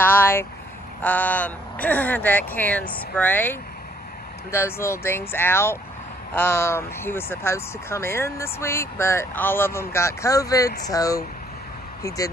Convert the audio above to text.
Guy that can spray those little dings out. He was supposed to come in this week, but all of them got COVID, so he did.